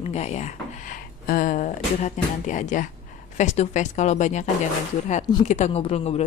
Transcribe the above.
Enggak ya. Curhatnya nanti aja. Face to face, kalau banyak kan jangan curhat. Kita ngobrol-ngobrol.